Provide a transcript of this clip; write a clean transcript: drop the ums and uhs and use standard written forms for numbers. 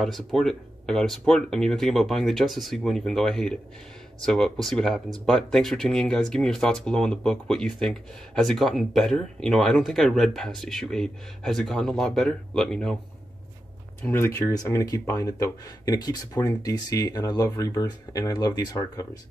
Gotta support it. I gotta support it. I'm even thinking about buying the Justice League one, even though I hate it. So we'll see what happens. But thanks for tuning in, guys. Give me your thoughts below on the book, what you think. Has it gotten better? You know, I don't think I read past issue 8. Has it gotten a lot better? Let me know. I'm really curious. I'm going to keep buying it, though. I'm going to keep supporting the DC, and I love Rebirth, and I love these hardcovers.